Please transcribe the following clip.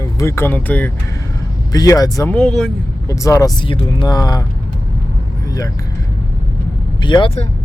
Виконати 5 замовлень. От зараз їду на як? П'яте.